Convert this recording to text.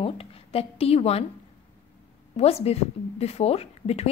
Note that T1 was before between.